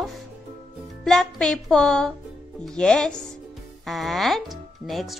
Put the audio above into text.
Black pepper. Yes. And next,